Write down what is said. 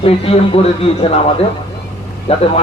Paytm করে দিয়েছেন আমাদের, যাতে।